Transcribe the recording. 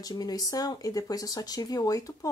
Diminuição e depois eu só tive 8